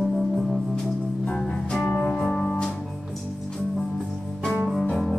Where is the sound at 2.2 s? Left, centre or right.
Centre.